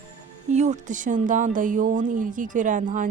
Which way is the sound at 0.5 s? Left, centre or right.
Right.